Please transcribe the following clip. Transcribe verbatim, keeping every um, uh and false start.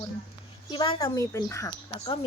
ที่บ้านเรามีเป็นผักแล้วก็มี